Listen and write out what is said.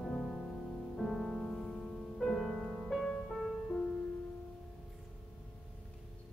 (no speech)